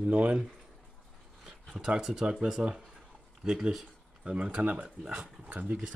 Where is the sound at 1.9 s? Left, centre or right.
Centre.